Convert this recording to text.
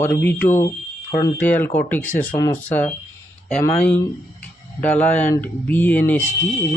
অরবিটো frontal কর্টেক্সের সমস্যা, অ্যামাইগডালা and BNST।